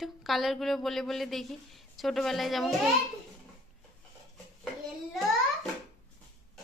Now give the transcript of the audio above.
কালারগুলো বলে বলে দেখি, ছোটবেলায় যেমন। ইয়েলো।